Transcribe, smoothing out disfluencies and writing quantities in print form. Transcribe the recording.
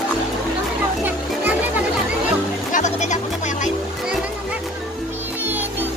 Enggak, bagus aja, aku mau yang lain.